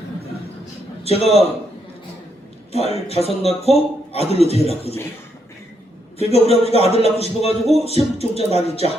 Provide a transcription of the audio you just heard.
제가 딸 다섯 낳고 아들로 태어났거든요. 그러니까 우리 아버지가 아들 낳고 싶어가지고 쇄북종자 날일자.